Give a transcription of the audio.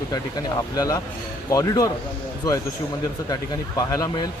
त्या ठिकाणी आपल्याला कॉरिडॉर जो आहे तो शिवमंदिराचा त्या ठिकाणी पाहायला मिळेल.